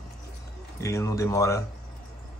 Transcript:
Ele não demora.